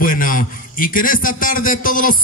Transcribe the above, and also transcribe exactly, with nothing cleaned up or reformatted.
Buena. Y que en esta tarde todos los